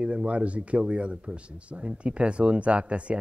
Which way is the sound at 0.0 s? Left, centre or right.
Right.